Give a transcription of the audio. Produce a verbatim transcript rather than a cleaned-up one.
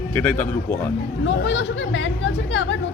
এটাই তাদের উপহার। নব্বই দশকের ব্যান্ড কালচারকে আবার।